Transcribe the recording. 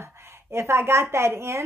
If I got that in.